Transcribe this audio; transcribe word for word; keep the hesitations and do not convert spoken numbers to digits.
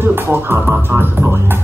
รื่องคอขาดบาดตายสักหน่อย